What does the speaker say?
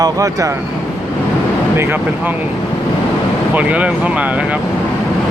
เราก็จะ นี่ครับเป็นห้อง คนก็เริ่มเข้ามาแล้วครับ